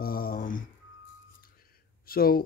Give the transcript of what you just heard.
So